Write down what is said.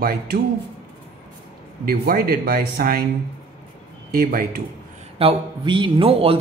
By 2 divided by sine A by 2. Now we know all